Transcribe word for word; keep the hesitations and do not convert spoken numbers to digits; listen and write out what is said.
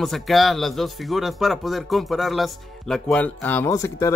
Acá las dos figuras para poder compararlas, la cual uh, vamos a quitar.